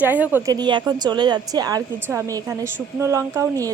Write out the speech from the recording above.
যাই হোক, ওকে নিয়ে এখন চলে যাচ্ছি। আর কিছু আমি এখানে শুকনো লঙ্কাও নিয়ে।